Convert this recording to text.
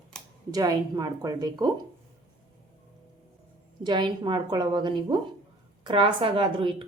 Joint ಮಾಡ್ಕೊಳ್ಬೇಕು. Joint ಮಾಡ್ಕೊಳ್ಳೋವಾಗ ನೀವು ಕ್ರಾಸಾಗಾದರೂ.